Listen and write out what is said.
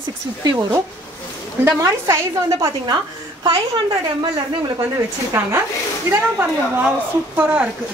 650 வரும். இந்த மாதிரி சைஸ் வந்து பாத்தீங்கன்னா 500 ml இருந்து உங்களுக்கு வந்து வச்சிருக்காங்க. இதெல்லாம் பாருங்க, வாவ், சூப்பரா இருக்கு.